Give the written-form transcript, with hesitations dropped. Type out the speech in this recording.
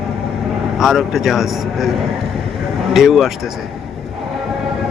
আর একটা জাহাজ, ঢেউ আসতেছে।